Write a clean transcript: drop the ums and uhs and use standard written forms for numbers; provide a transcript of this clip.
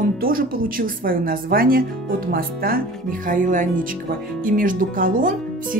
Он тоже получил свое название от моста Михаила Аничкова. И между колонн в